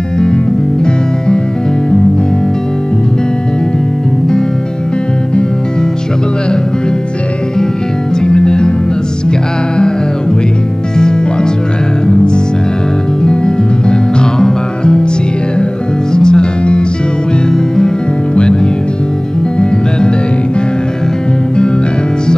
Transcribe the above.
Trouble every day, demon in the sky, waves, water and sand, and all my tears turn to wind when you lend a hand. And